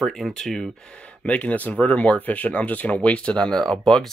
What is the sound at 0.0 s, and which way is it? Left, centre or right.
Speech, centre.